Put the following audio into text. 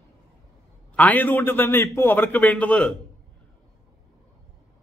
ആയതുകൊണ്ട് തന്നെ ഇപ്പോൾ അവർക്ക് വേണ്ടത്